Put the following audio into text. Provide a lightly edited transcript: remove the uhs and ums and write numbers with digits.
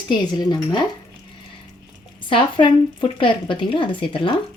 ஸ்டேஜில் நம்ம saffron food colour இருக்குது பார்த்தீங்களா, அதை சேர்த்துடலாம்.